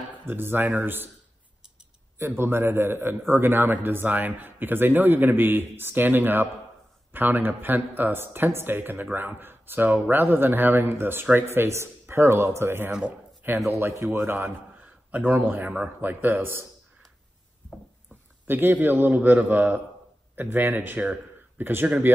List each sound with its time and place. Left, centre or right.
0.3 s a man's voice: right
2.1 s a man's voice: right
14.2 s a man's voice: right
15.0 s a man's voice: right
15.7 s speech: right
16.1 s a man's voice: right
18.5 s a man's voice: right